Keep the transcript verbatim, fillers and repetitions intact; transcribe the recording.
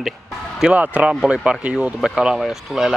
Tilaa Trampoliparkin YouTube-kanava, jos tulee.